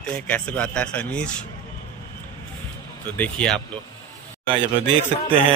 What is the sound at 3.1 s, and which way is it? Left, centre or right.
Speech, centre.